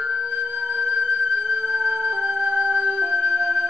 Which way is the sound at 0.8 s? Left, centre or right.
Centre.